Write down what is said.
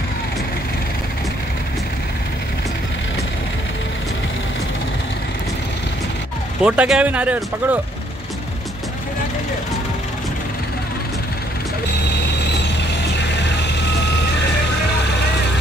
पोटा क्या भी ना रे पकड़ो।